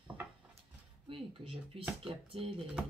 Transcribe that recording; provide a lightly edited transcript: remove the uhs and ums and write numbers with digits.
Oui, que je puisse capter les